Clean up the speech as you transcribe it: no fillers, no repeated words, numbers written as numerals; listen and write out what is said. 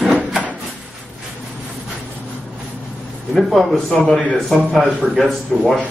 And if I was somebody that sometimes forgets to wash